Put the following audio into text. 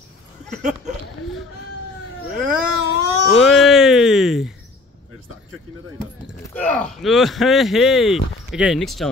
Yeah! Oi! I just start kicking it, eh? Hey! Okay, next challenge.